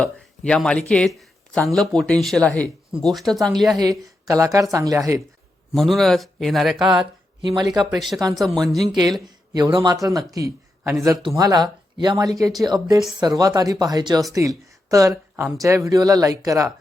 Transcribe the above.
या मालिकेत चांगलं पोटेन्शियल आहे, गोष्ट चांगली आहे, कलाकार चांगले आहेत, म्हणूनच येणाऱ्या काळात ही मालिका प्रेक्षकांचं मन जिंकेल एवढं मात्र नक्की. आणि जर तुम्हाला या मालिकेचे अपडेट्स सर्वात आधी पाहायचे असतील तर आमच्या या व्हिडिओला लाईक करा.